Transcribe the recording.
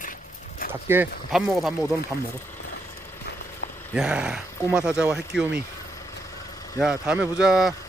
갈게. 밥 먹어, 밥 먹어. 너는 밥 먹어. 야, 꼬마 사자와 핵귀요미. 야, 다음에 보자.